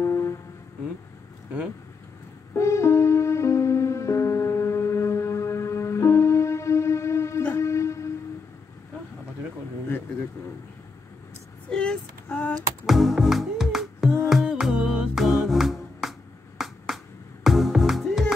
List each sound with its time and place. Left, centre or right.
0.0 s a sound: left
2.5 s music: left
11.7 s child singing: centre
12.3 s a sound: left
12.8 s music: centre
15.1 s finger snapping: centre